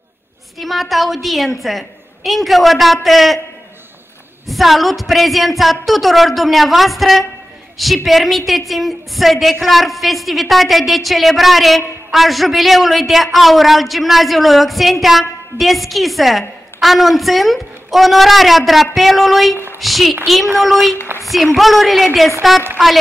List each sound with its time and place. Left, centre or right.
0.6 s a woman's voice: centre
4.5 s a woman's voice: centre
21.2 s a sound: centre
21.5 s a woman's voice: centre